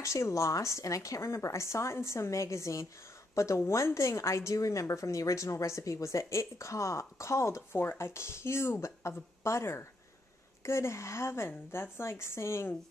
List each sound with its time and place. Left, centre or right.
0.0 s a woman's voice: left